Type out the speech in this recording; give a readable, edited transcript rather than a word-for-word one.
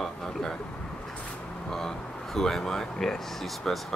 Oh, okay. Who am I? Yes. You specify.